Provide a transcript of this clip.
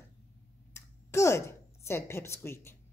Good, said Pipsqueak.